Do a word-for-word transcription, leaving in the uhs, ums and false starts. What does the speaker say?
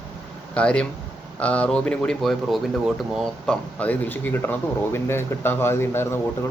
കാര്യം റോബിനും കൂടിയും പോയപ്പോൾ റോബിന്റെ വോട്ട് മൊത്തം, അതായത് ദിൽഷയ്ക്ക് കിട്ടണതും റോബിന്റെ കിട്ടാൻ സാധ്യതയുണ്ടായിരുന്ന വോട്ടുകളും.